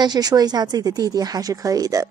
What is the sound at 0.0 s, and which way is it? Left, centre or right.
A woman's voice, right.